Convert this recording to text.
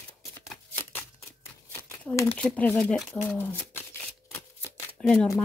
Să vedem ce prevede Lenormand.